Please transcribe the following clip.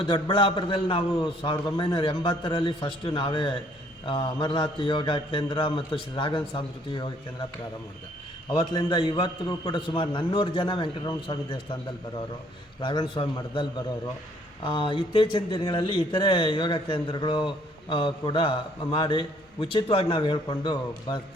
ದೊಡ್ಡಬಳ್ಳಾಪುರದಲ್ಲಿ ನಾವು 1980ರಲ್ಲಿ ಫಸ್ಟು ನಾವೇ ಅಮರನಾಥ್ ಯೋಗ ಕೇಂದ್ರ ಮತ್ತು ಶ್ರೀ ರಾಘವೇಂದ್ರ ಸಾಂಸ್ಕೃತಿಕ ಯೋಗ ಕೇಂದ್ರ ಪ್ರಾರಂಭ ಮಾಡಿದೆ. ಅವತ್ತಿನಿಂದ ಇವತ್ತಿಗೂ ಕೂಡ ಸುಮಾರು 400 ಜನ ವೆಂಕಟರಮಣ ಸ್ವಾಮಿ ದೇವಸ್ಥಾನದಲ್ಲಿ ಬರೋರು, ರಾಘವೇಂದ್ರ ಸ್ವಾಮಿ ಮಠದಲ್ಲಿ ಬರೋರು. ಇತ್ತೀಚಿನ ದಿನಗಳಲ್ಲಿ ಇತರೆ ಯೋಗ ಕೇಂದ್ರಗಳು ಕೂಡ ಮಾಡಿ ಉಚಿತವಾಗಿ ನಾವು ಹೇಳ್ಕೊಂಡು ಬರ್ತಾ.